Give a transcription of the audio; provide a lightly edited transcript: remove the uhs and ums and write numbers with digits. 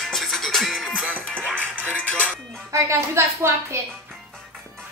Alright guys, we got squad kit.